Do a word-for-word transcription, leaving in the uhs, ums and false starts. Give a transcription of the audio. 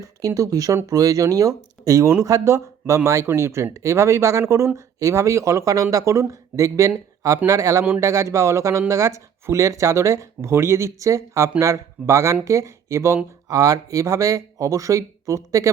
কিন্তু ভীষণ প্রয়োজনীয় এই অনুখাদ্য বা মাইক্রোনিউট্রিয়েন্ট। এভাবেই বাগান করুন, এইভাবেই অলকানন্দা করুন, দেখবেন আপনার অ্যালামন্ডা গাছ বা অলকানন্দা গাছ ফুলের চাদরে ভরিয়ে দিচ্ছে আপনার বাগানকে। এবং আর এভাবে অবশ্যই প্রত্যেকে।